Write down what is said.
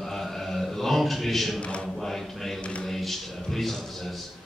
A long tradition of white male middle-aged police officers.